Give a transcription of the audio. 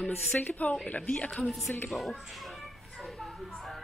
Kommet til Silkeborg, eller vi er kommet til Silkeborg.